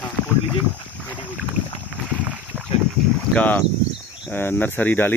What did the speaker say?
हाँ, खोल लीजिए, वेरी गुड। का नर्सरी डाली।